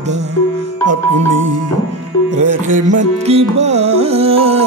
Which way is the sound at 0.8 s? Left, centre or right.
Right.